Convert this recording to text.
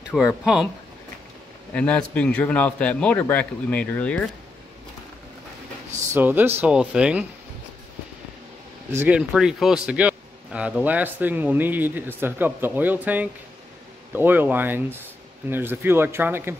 To our pump, and that's being driven off that motor bracket we made earlier. So this whole thing is getting pretty close to go. The last thing we'll need is to hook up the oil tank, the oil lines, and there's a few electronic